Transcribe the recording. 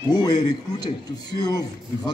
Who were recruited to fuel the.